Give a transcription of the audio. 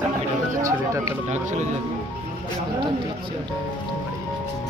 ছেলেটা তাহলে।